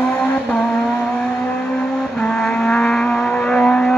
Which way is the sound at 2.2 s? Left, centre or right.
Centre.